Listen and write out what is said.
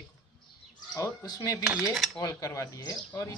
और उसमें भी ये होल करवा दिए है। और।